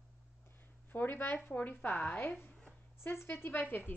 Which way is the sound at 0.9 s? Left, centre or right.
Left.